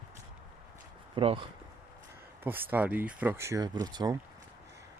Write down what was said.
W proch powstali i w proch się obrócą.